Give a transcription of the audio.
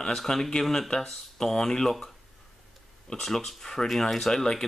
And it's kind of giving it that stony look, which looks pretty nice. I like it.